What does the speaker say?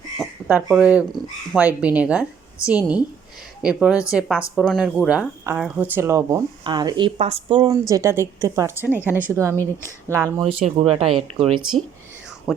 তারপরে white vinegar, চিনি, এরপর হচ্ছে পাঁচফোড়নের গুঁড়া আর হচ্ছে লবণ। আর এই পাঁচফোড়ন যেটা দেখতে পাচ্ছেন, এখানে শুধু আমি লাল মরিচের গুঁড়াটা অ্যাড করেছি।